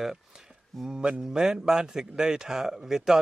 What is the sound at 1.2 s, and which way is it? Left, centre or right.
Speech, centre.